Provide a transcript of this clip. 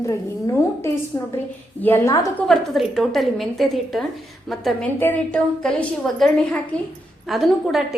ಇನ್ನೂ ಟೇಸ್ಟ್ ನೋಡ್ರಿ, ಎಲ್ಲದಕ್ಕೂ ಬರ್ತದ್ರಿ ಟೋಟಲಿ ಮೆಂತ್ಯದ ಹಿಟ್ಟು. ಮತ್ತು ಮೆಂತ್ಯದ ಹಿಟ್ಟು ಕಲಿಸಿ ಒಗ್ಗರಣೆ ಹಾಕಿ ಅದನ್ನು ಕೂಡ.